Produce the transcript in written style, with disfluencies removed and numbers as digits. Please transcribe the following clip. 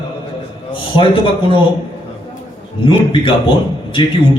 হয়তোবা কোনো নুট বিজ্ঞাপন যেটি।